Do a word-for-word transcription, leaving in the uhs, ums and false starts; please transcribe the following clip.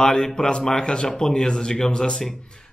Vale para as marcas japonesas, digamos assim.